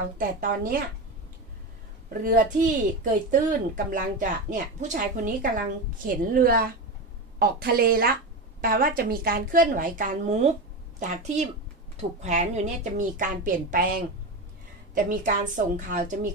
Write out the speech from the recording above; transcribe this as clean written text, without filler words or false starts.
แต่ตอนนี้ เรือที่เกยตื้นกำลังจะเนี่ยผู้ชายคนนี้กำลังเข็นเรือ ออกทะเลละแปลว่าจะมีการเคลื่อนไหวการมูฟจากที่ถูกแขวนอยู่เนี่ยจะมีการเปลี่ยนแปลง จะมีการส่งข่าวจะมี